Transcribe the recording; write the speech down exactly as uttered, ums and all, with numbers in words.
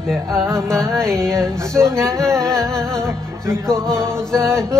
They are my answer now, because I.